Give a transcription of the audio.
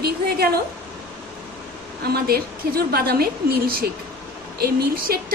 হয়ে গেল আমাদের খেজুর বাদামের মিল্কশেক। এই মিল্কশেকটা।